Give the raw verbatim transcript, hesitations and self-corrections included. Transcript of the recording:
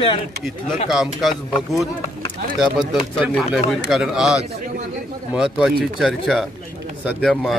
इथलं कामकाज बघून त्याबद्दलचा निर्णय होईल, कारण आज महत्त्वाची चर्चा सध्या.